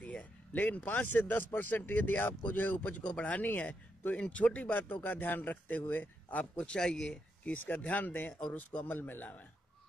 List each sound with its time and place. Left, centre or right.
0.0 s a sound: centre
0.8 s speech: left
6.6 s speech: centre
7.5 s speech: left